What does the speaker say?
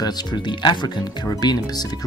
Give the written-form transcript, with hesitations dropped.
Birds through the African, Caribbean and Pacific.